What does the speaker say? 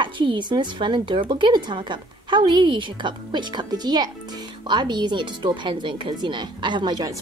Actually using this fun and durable Gudetama cup. How will you use your cup? Which cup did you get? Well, I'd be using it to store pens in because, you know, I have my giant